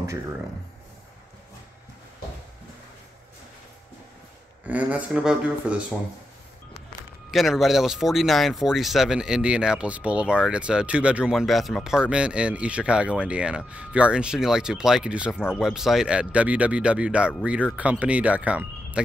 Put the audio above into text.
Laundry room. And that's going to about do it for this one. Again, everybody, that was 4947 Indianapolis Boulevard. It's a 2-bedroom, 1-bathroom apartment in East Chicago, Indiana. If you are interested and you'd like to apply, you can do so from our website at www.reedercompany.com. Thanks.